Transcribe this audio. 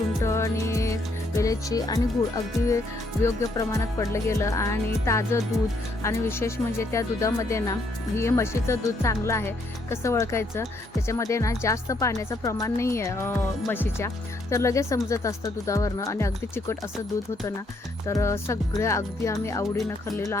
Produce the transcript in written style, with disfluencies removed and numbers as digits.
सुंठ आणि वेलची आणि गूळ अगदी योग्य प्रमाणात पडलं गेलं आणि ताजं दूध. आणि विशेष म्हणजे त्या दुधामध्ये ना, हे म्हशीचं दूध चांगलं आहे. कसं ओळखायचं? त्याच्यामध्ये ना जास्त पाण्याचं प्रमाण नाही आहे म्हशीच्या, तर लगेच समजत असतं दुधावरनं. आणि अगदी चिकट असं दूध होतं ना, तर सगळे अगदी आम्ही आवडीनं खाल्लेलं.